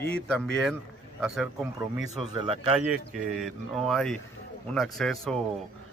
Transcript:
Y también hacer compromisos de la calle, que no hay un acceso.